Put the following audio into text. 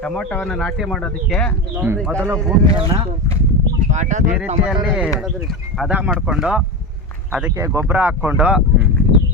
ಟೊಮೊಟೊವನ್ನು ನಾಟಿ ಮಾಡೋದಕ್ಕೆ ಮೊದಲು ಭೂಮಿಯನ್ನು ಈ ರೀತಿಯಲ್ಲಿ ಹದ ಮಾಡಿಕೊಂಡು, ಅದಕ್ಕೆ ಗೊಬ್ಬರ ಹಾಕ್ಕೊಂಡು.